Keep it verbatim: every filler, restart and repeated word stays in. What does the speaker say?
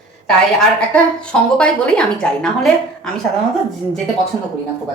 তাই আর একটা সঙ্গ পাই বলেই আমি যাই, না হলে আমি সাধারণত যেতে পছন্দ করি না খুব।